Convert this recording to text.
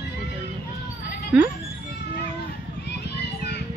Hmm?